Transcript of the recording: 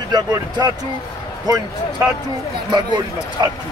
Piga goli 3, point 3, magoli 3.